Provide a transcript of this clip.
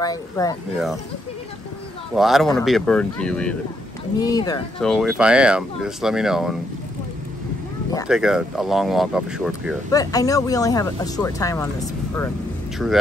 Right, but... Yeah. Well, I don't want to be a burden to you either. Me either. So if I am, just let me know, and I'll take a long walk off a short pier. But I know we only have a short time on this earth. True that.